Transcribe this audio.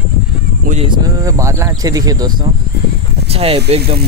मुझे इसमें बादल अच्छे दिखे दोस्तों, अच्छा है एकदम।